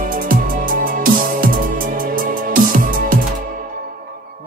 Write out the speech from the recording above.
(no speech)